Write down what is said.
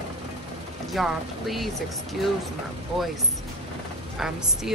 Y'all, please excuse my voice. I'm still